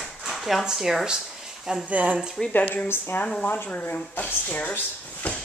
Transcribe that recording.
downstairs, and then 3 bedrooms and a laundry room upstairs.